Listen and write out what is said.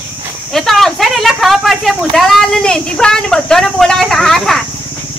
એ તો આવશે ને એટલે ખબર પડશે. બુધાલાલ ને નેજીભા ને બધાને બોલાવે છે. હા ખા.